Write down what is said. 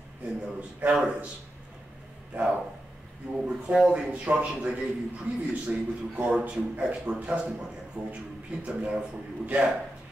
in those areas. Now, you will recall the instructions I gave you previously with regard to expert testimony. I'm going to repeat them now for you again.